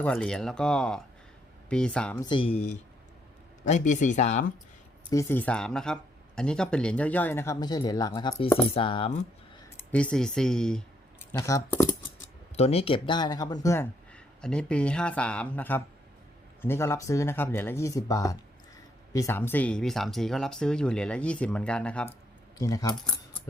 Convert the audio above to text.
กว่าเหรียญแล้วก็ ปี34ไอ้ยปี43ปี43นะครับ อันนี้ก็เป็นเหรียญย่อยๆนะครับ ไม่ใช่เหรียญหลักนะครับ ปี43ปี44นะครับ ตัวนี้เก็บได้นะครับเพื่อนๆ อันนี้ปี53นะครับ อันนี้ก็รับซื้อนะครับเหรียญละ20 บาท ปี34ปี34ก็รับซื้ออยู่เหรียญละ20เหมือนกันนะครับ นี่นะครับ